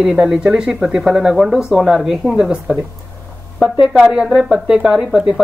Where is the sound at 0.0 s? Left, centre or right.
Centre.